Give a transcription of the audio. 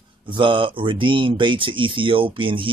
The redeemed Beta Ethiopian.